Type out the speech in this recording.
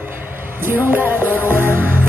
You don't gotta go to work.